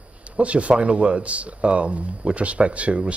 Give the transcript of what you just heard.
What's your final words with respect to